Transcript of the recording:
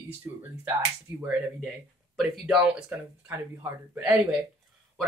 Used to it really fast if you wear it every day. But if you don't, it's gonna kind of be harder. But anyway, what